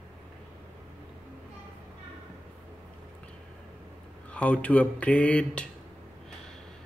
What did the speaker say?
How to upgrade.